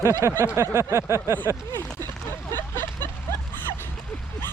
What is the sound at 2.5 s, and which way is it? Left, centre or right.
Vehicle, left.